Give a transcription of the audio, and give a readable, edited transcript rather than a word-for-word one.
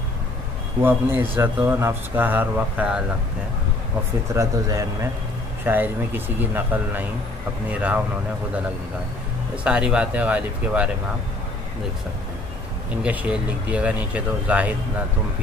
वो अपनी इज़्ज़त व नफ्स का हर वक्त ख्याल रखते हैं और फितरत व ज़हन में शायरी में किसी की नकल नहीं, अपनी राह उन्होंने खुद अलग निकाली। ये सारी बातें गालिब के बारे में आप देख सकते हैं। इनके शेर लिख दिएगा नीचे तो, ज़ाहिद ना तुम।